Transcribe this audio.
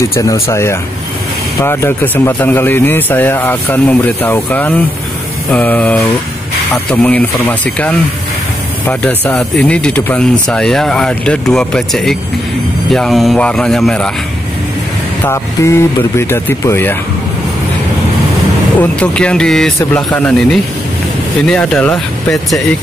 Di channel saya. Pada kesempatan kali ini saya akan memberitahukan atau menginformasikan pada saat ini di depan saya ada dua PCX yang warnanya merah, tapi berbeda tipe ya. Untuk yang di sebelah kanan ini adalah PCX.